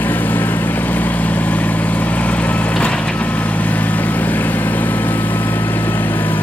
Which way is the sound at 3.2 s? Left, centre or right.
Left.